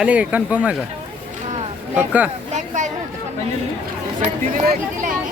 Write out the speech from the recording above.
आले काय? कन्फर्म आहे का? पक्का? ब्लॅक पाहिजे होतं. कितीला आहे?